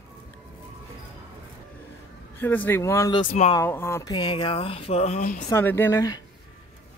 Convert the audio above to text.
I just need one little small pan, y'all, for Sunday dinner.